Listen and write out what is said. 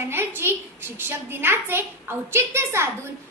बॅनर्जी शिक्षक दिनाचे औचित्य साधून.